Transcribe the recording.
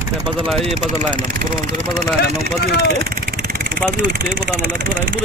Te bajala, ei bajala line-ot, Borapansury bajala line-ot baji utte. Ekko baji utte, godan ole pura bure.